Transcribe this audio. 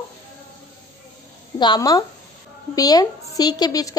Gamma B and C के बीच का।